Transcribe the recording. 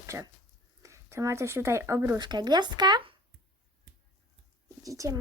To ma też tutaj obróżkę gwiazdka. Widzicie?